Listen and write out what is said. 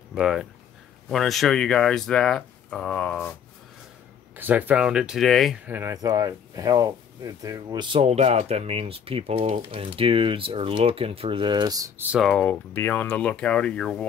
But I want to show you guys that because I found it today and I thought, hell, if it was sold out, that means people and dudes are looking for this. So be on the lookout at your